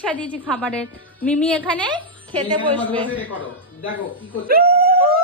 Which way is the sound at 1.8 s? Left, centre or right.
Centre.